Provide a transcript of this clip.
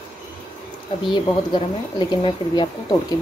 अभी ये बहुत गर्म है, लेकिन मैं फिर भी आपको तोड़ के।